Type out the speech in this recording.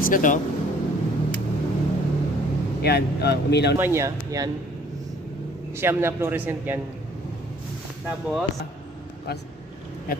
Na to. Yan, umilaw naman niya. Yan. Siyam na fluorescent yan. Tapos,